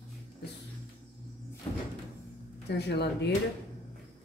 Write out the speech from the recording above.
Tem a geladeira.